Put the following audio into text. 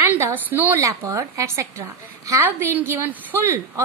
And the snow leopard, etc. have been given full.